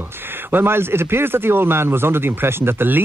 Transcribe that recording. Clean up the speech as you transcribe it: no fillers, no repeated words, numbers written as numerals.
Well, Miles, it appears that the old man was under the impression that the